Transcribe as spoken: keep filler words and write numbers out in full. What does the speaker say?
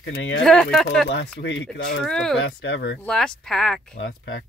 Yeti we pulled last week. That True. Was the best ever. Last pack. Last pack.